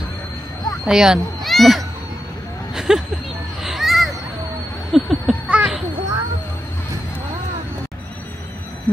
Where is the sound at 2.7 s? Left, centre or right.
Centre.